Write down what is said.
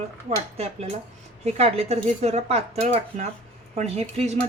वाटतंय आपल्याला. हे काढले तर हे जरा पातळ वाटणार, पण हे फ्रीजमध्ये.